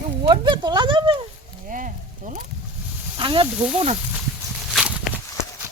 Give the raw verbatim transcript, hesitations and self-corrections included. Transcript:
উঠবে, তোলা যাবে? হ্যাঁ, তোলো। আমি আর ধোবো না।